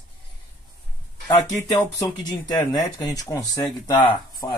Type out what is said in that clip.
Aqui tem a opção aqui de internet que a gente consegue estar